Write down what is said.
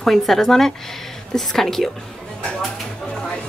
Poinsettias on it. This is kind of cute.